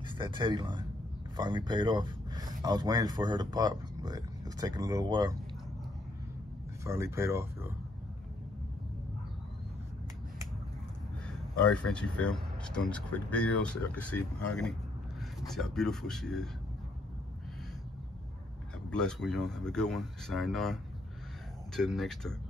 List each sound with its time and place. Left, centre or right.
0.1 s speech: centre
6.8 s speech: centre
11.2 s speech: centre
18.9 s speech: centre